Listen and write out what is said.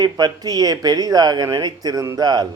பற்றியே பெரிதாக நினைத்திருந்தால்.